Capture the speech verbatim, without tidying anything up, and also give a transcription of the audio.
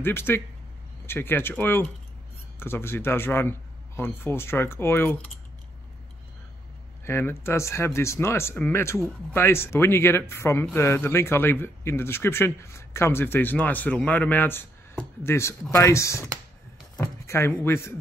Dipstick, check out your oil, because obviously it does run on four-stroke oil. And it does have this nice metal base, but when you get it from the, the link I'll leave in the description, it comes with these nice little motor mounts. This base came with